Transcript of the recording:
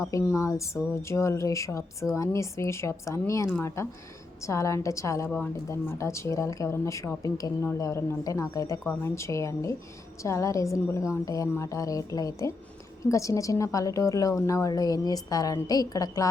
Shopping malls, jewellery shops, అన్ని sweet shops అన్నీ అనమాట. చాలా అంటే చాలా బాగుంటుంది అనమాట. చీరాలకి ఎవరన్నా షాపింగ్కి వెళ్ళిన వాళ్ళు ఎవరన్నా ఉంటే నాకైతే కామెంట్ చేయండి. చాలా రీజనబుల్గా ఉంటాయి అన్నమాట రేట్లు అయితే. ఇంకా చిన్న చిన్న పల్లెటూరులో ఉన్న వాళ్ళు ఏం చేస్తారంటే ఇక్కడ.